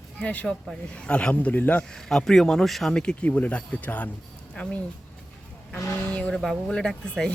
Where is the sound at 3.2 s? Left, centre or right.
Left.